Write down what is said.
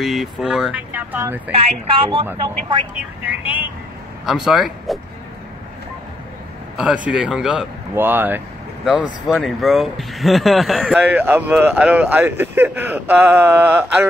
3, 4. Guys, cobblestone before 2:30. I'm sorry? See, they hung up. Why? That was funny, bro. I don't.